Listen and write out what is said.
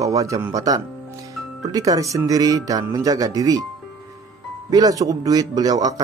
Bawah jambatan, berdikari sendiri dan menjaga diri. Bila cukup duit, beliau akan